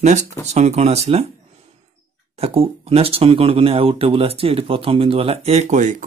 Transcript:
Next ସମୀକରଣ ଆସିଲା, ତାକୁ ନେକ୍ସଟ ସମୀକରଣକୁ ନେଇ ଆଉ ଗୋଟେ ଟେବୁଲ ଆସିଛି। ଏଠି ପ୍ରଥମ ବିନ୍ଦୁ ହେଲା 1 1।